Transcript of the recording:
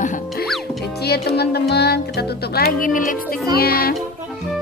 Lucu ya teman-teman. Kita tutup lagi nih lipstiknya.